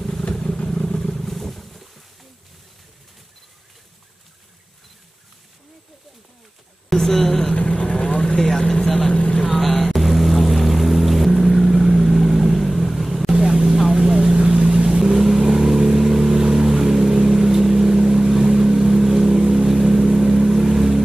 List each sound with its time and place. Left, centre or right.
0.4 s vehicle: centre
1.2 s wild animals: centre
6.9 s a sound: centre
7.2 s vehicle: centre
7.5 s vehicle: left
8.5 s vehicle: centre
9.1 s vehicle: left
9.9 s boat: centre
14.9 s vehicle: centre